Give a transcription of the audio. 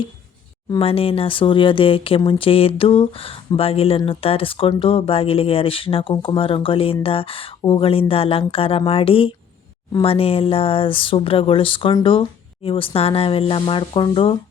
ಮನೇನ ಸೂರ್ಯೋದಯಕ್ಕೆ ಮುಂಚೆ ಎದ್ದು ಬಾಗಿಲನ್ನು ತಾರಿಸ್ಕೊಂಡು, ಬಾಗಿಲಿಗೆ ಅರಿಶಿಣ ಕುಂಕುಮ ರಂಗೋಲಿಯಿಂದ ಹೂಗಳಿಂದ ಅಲಂಕಾರ ಮಾಡಿ, ಮನೆಯೆಲ್ಲ ಶುಭ್ರಗೊಳಿಸ್ಕೊಂಡು, ನೀವು ಸ್ನಾನವೆಲ್ಲ ಮಾಡಿಕೊಂಡು.